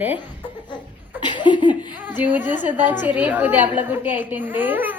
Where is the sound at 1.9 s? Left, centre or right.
Centre.